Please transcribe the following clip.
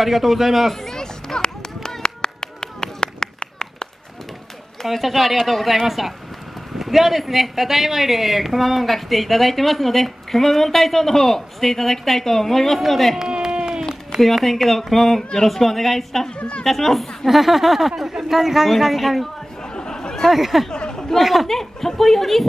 ありがとうございます。亀社長、ありがとうございました。ではですね、ただいまよりくまモンが来ていただいてますので、くまモン体操の方をしていただきたいと思いますので、すいませんけど、くまモンよろしくお願いいたします。神神神神。くまモンね、かっこいいお兄さん。